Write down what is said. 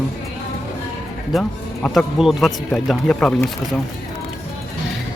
Да? А так було 25, да, я правильно сказав.